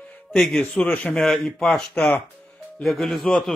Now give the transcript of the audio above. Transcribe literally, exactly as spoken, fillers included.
Taigi, suruošėme į paštą legalizuotus.